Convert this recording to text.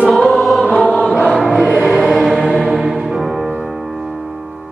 の学園。